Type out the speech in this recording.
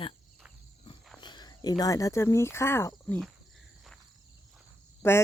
อีกหน่อยเราจะมีข้าวนี่